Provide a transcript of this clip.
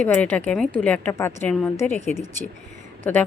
এবার এটাকে আমি তুলে একটা পাত্রের মধ্যে রেখে দিচ্ছি। তো দেখো।